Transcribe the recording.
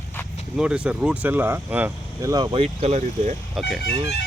ಇದು ನೋಡ್ರಿ sir, roots ಎಲ್ಲ ಎಲ್ಲ ವೈಟ್ ಕಲರ್ ಇದೆ.